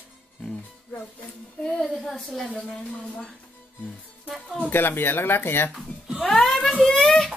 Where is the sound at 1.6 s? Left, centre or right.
Centre.